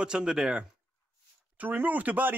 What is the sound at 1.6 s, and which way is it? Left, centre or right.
Speech, right.